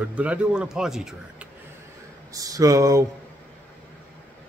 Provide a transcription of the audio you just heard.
But I do want a posi track. So.